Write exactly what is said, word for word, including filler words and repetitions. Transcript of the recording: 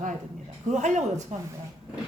알아야 됩니다. 그걸 하려고 연습하는 거야.